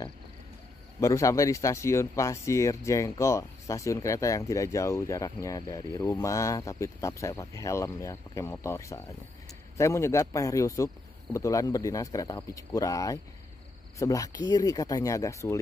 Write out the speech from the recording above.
Baru sampai di stasiun Pasir Jengkol, stasiun kereta yang tidak jauh jaraknya dari rumah, tapi tetap saya pakai helm ya, pakai motor soalnya. Saya mau nyegat Pak Heri Yusuf, kebetulan berdinas kereta api Cikuray. Sebelah kiri katanya agak sulit.